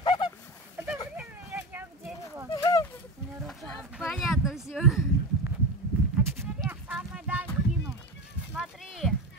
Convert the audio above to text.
Это, блин, я не об дерево. У меня рука. Понятно все. А теперь я самое дальше кину. Смотри.